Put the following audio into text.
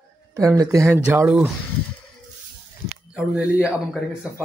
पहन लेते हैं झाड़ू, झाड़ू ले लिए। अब हम करेंगे सफाई।